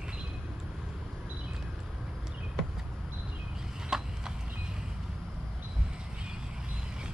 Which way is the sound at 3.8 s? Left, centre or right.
Centre.